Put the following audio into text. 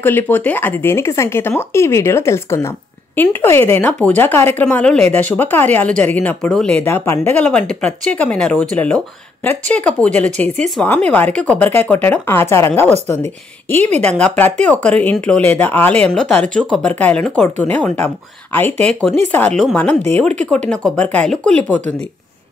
కుళ్ళిపోతే అది దేనికి సంకేతమో ఈ వీడియోలో తెలుసుకుందాం. ఇంట్లో ఏదైనా పూజా కార్యక్రమాలు లేదా శుభకార్యాలు జరిగినప్పుడు లేదా పండగల వంటి ప్రత్యేకమైన రోజులలో ప్రత్యేక పూజలు చేసి స్వామివారికి కొబ్బరికాయ కొట్టడం ఆచారంగా వస్తుంది. ఈ విధంగా ప్రతి ఒక్కరూ ఇంట్లో లేదా ఆలయంలో తరచూ కొబ్బరికాయలను కొడుతూనే ఉంటాము. అయితే కొన్నిసార్లు మనం దేవుడికి కొట్టిన కొబ్బరికాయలు కుళ్ళిపోతుంది.